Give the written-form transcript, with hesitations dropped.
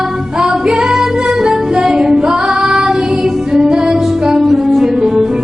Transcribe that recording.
A w biednym Betlejem Pani syneczka w grocie.